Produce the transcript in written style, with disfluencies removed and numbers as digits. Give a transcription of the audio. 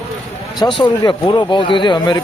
600 રૂપિયા પૂરો ભાવ થયો છે. અમેરિકા.